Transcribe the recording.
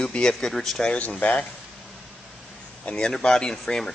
New BFGoodrich tires in back, and the underbody and frame are